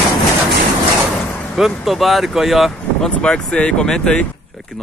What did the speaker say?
Quanto barco aí, ó. Quantos barcos tem aí? Comenta aí. Aqui no